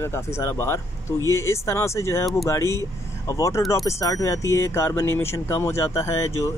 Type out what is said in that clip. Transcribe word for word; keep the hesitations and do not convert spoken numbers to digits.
काफ़ी सारा बाहर। तो ये इस तरह से जो है वो गाड़ी water drop start हो जाती है, कार्बन एमिशन कम हो जाता है, जो।